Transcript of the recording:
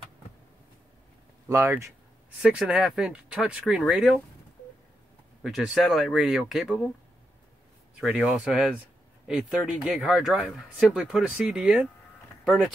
Large 6.5-inch touchscreen radio, which is satellite radio capable. This radio also has a 30 gig hard drive. Simply put a CD in, burn it.